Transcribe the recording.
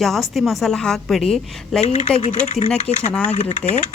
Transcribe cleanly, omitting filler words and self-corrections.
ಜಾಸ್ತಿ ಮಸಾಲ ಹಾಕಬೇಡಿ, ಲೈಟಾಗಿದ್ದರೆ ತಿನ್ನೋಕ್ಕೆ ಚೆನ್ನಾಗಿರುತ್ತೆ.